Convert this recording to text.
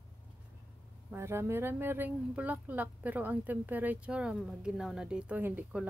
Marami-rami ring bulaklak pero ang temperature maginaw na dito. Hindi ko lang